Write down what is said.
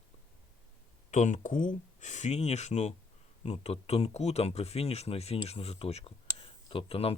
Тонку фінішну, ну, то тонку там прифінішну і фінішну заточку. Тобто нам